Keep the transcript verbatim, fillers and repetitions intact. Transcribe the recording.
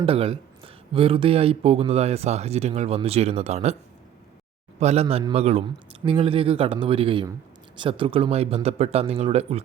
കൾ വെറുതെയായി പോകുന്നതായ സാഹചര്യങ്ങൾ വന്നു ചേരുന്നതാണ്. പല നന്മകളും നിങ്ങളിലേക്ക് കടന്നു വരികയും ശത്രുക്കളുമായി ബന്ധപ്പെട്ട നിങ്ങളുടെ.